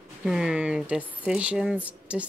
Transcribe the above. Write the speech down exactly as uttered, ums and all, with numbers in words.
Hmm, decisions,